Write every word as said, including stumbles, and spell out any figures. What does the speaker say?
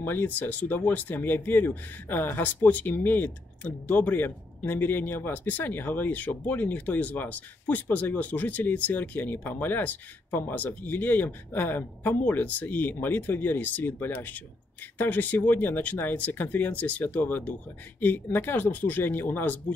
Молиться с удовольствием. Я верю, Господь имеет добрые намерения вас. Писание говорит, что болен никто из вас. Пусть позовет служителей церкви, они, помолясь, помазав елеем, помолятся, и молитва веры исцелит болящего. Также сегодня начинается конференция Святого Духа. И на каждом служении у нас будет